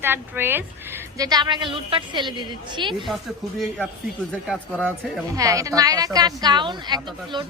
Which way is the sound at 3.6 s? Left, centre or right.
Centre.